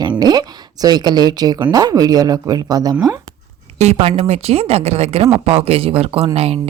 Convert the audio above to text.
అండి. సో ఇక లేట్ చేయకుండా వీడియోలోకి వెళ్ళిపోదాము. ఈ పండు మిర్చి దగ్గర దగ్గర 30 కేజీ వరకు ఉన్నాయండి.